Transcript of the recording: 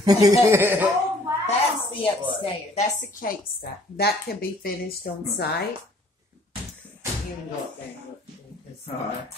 Oh, wow. That's the upstairs. That's the cake stuff. That can be finished on site. You can go up there and look. All right.